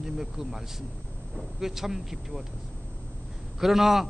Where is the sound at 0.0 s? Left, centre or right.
Centre.